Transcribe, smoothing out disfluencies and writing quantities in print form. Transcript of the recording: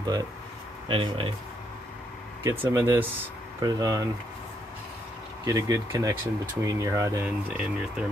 But anyway, get some of this, put it on, get a good connection between your hot end and your